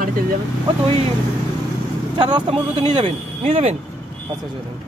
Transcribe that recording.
চলে যাবেন। ও তো ওই চার রাস্তা মোড় তো নিয়ে যাবেন, নিয়ে যাবেন। আচ্ছা চলুন।